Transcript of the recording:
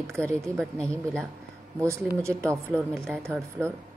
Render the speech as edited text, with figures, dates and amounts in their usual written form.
कर रही थी बट नहीं मिला। मोस्टली मुझे टॉप फ्लोर मिलता है, थर्ड फ्लोर।